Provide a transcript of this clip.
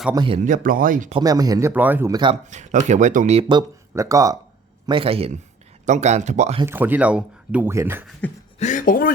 เขามาเห็นเรียบร้อยพ่อแม่มาเห็นเรียบร้อยถูกไหมครับ เราเขียนไว้ตรงนี้ปุ๊บแล้วก็ไม่ให้ใครเห็น ต้องการเฉพาะให้คนที่เราดูเห็น ผมก็ไม่รู้